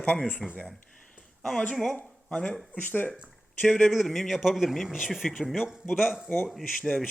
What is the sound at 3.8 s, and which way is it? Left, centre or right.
A man's voice, centre.